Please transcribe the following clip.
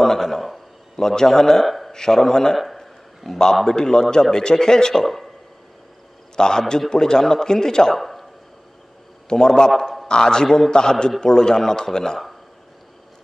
না কেন? লজ্জা হয় না? শরম হয় না? বাপ বেটি লজ্জা বেঁচে খেয়েছ? তাহাজ্জুদ পড়ে জান্নাত কিনতে চাও? তোমার বাপ আজীবন তাহাজ্জুদ পড়লো জান্নাত হবে না।